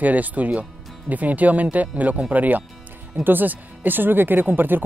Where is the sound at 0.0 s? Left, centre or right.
Right.